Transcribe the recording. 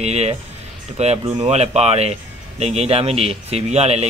နေတယ်။တစ်ဖက် Bruno ကလည်းပါတယ်။ Late game damage တွေ ZB ကလည်း late